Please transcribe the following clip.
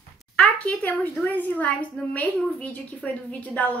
Aqui temos duas slimes no mesmo vídeo, que foi do vídeo da